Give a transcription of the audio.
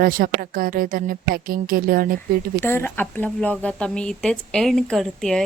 अशा प्रकारे त्यांनी पॅकिंग केली आणि पीठ. तर आपला व्लॉग आता मी इथेच एंड करते आहे.